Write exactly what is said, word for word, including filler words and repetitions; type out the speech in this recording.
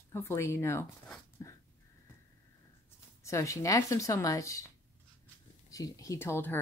Hopefully you know. So she nags him so much, she he told her.